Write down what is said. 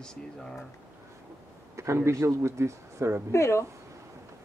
Disease are Can be healed with this therapy. Pero.